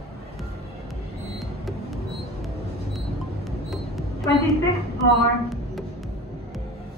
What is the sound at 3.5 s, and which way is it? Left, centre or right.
Music, centre.